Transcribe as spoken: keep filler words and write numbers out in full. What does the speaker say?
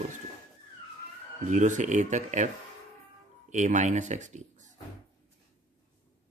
Zero से ए तक f a minus x d x.